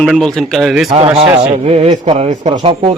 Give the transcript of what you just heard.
আনবেন বলছেন রেস করা শেষে। রেস করা সব।